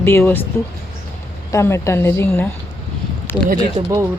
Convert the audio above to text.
બે વસ્તુ, ટામેટા ને રીંગણા. તો હજી તો બહુ.